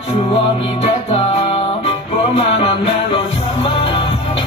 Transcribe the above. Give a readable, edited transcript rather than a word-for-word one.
추억이 되다 볼만한 멜로드라마.